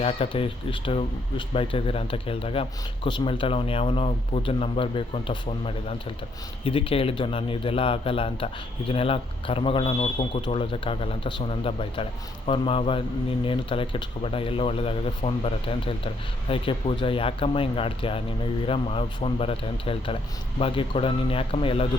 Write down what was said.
ಯಾಕತ್ತೆ ಇಷ್ಟು ಇಷ್ಟು ಬೈತಾಯಿದ್ದೀರಾ ಅಂತ ಕೇಳಿದಾಗ ಕುಸುಮ ಹೇಳ್ತಾಳೆ, ಅವ್ನು ಯಾವನೋ ಪೂಜನ್ ನಂಬರ್ ಬೇಕು ಅಂತ ಫೋನ್ ಮಾಡಿದ ಅಂತ ಹೇಳ್ತಾರೆ. ಇದಕ್ಕೆ ಹೇಳಿದ್ದು ನಾನು ಇದೆಲ್ಲ ಆಗಲ್ಲ ಅಂತ, ಇದನ್ನೆಲ್ಲ ಕರ್ಮಗಳನ್ನ ನೋಡ್ಕೊಂಡು ಕೂತ್ಕೊಳ್ಳೋದಕ್ಕಾಗಲ್ಲ ಅಂತ ಸುನಂದ ಬೈತಾಳೆ. ಅವ್ರ ಮಾವ, ನೀನೇನು ತಲೆ ಕೆಡಿಸ್ಕೋಬೇಡ, ಎಲ್ಲ ಒಳ್ಳೇದಾಗುತ್ತೆ, ಫೋನ್ ಬರುತ್ತೆ ಅಂತ ಹೇಳ್ತಾರೆ. ಅದಕ್ಕೆ ಪೂಜಾ, ಯಾಕಮ್ಮ ಹಿಂಗೆ ಆಡ್ತೀಯಾ ನೀನು, ಇರಮ್ಮ ಫೋನ್ ಬರುತ್ತೆ ಅಂತ ಹೇಳ್ತಾಳೆ. ಭಾಗ್ಯ ಕೂಡ, ನೀನು ಯಾಕಮ್ಮ ಎಲ್ಲದಕ್ಕೂ.